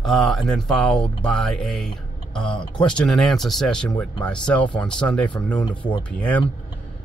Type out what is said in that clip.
And then followed by a question and answer session with myself on Sunday from noon to 4 p.m.